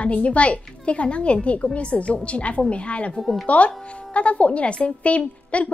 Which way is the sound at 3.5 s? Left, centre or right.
Left.